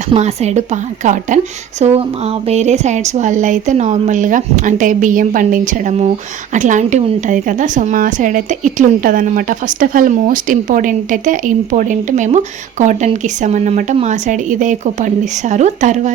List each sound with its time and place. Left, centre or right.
0.1 s a woman's voice: right